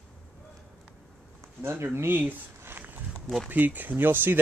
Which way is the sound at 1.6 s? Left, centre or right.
Right.